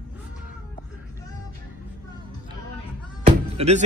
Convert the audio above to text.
It is.